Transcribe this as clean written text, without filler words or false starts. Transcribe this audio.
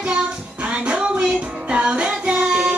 Doubt, I know without a doubt.